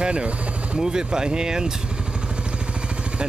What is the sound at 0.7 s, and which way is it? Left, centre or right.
Speech, right.